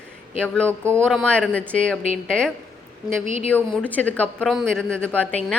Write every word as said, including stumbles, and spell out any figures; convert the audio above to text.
எவ்வளோ கோரமாக இருந்துச்சு அப்படின்ட்டு. இந்த வீடியோ முடித்ததுக்கப்புறம் இருந்தது பார்த்திங்கன்னா.